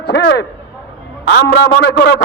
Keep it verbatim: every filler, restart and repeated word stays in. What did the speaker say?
আমরা মনে করেছি।